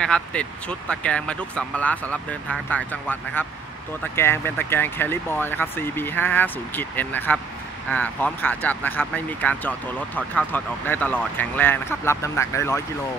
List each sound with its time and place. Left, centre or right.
0.0 s speech: centre